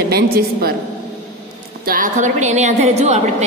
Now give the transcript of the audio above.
Benches પર. તો આ ખબર પડી. એને આધારે જો આપણે.